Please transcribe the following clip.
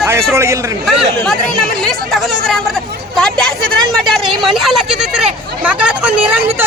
ಆ ಹೆಸರೊಳಗೆ ಇಲ್ರಿ ನಿಮ್ಗೆ. ಮಾತ್ರ ನಮ್ಮ ಲಿಸ್ಟ್ ತಗೊಂಡ್ ಹೋದ್ರೆ ಹೆಂಗ್ ಬರ್ತದೆ? ಕಡ್ಡ್ಯಾಗ ಸಿದ್ರನ್ ಮಾಡ್ಯಾರ್ರಿ, ಮನಿ ಹಾಕಿದ್ರಿ, ಮಕ್ಕಳ ತಗೊಂಡ್ ನೀರಾಗ ನಿಂತು.